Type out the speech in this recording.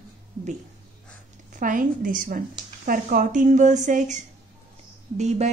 B. Find this one. For cot inverse x, d by